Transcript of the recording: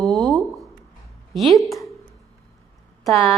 இத், த.